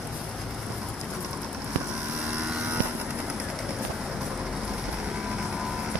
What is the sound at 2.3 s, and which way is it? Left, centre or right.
Vehicle, right.